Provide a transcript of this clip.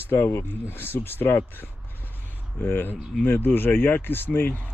Став субстрат не дуже якісний.